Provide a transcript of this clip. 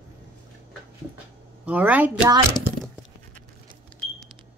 Alright, guys.